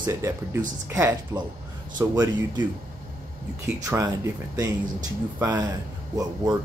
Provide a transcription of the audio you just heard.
Set that produces cash flow. So what do you do? You keep trying different things until you find what works.